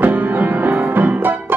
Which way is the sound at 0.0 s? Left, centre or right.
Right.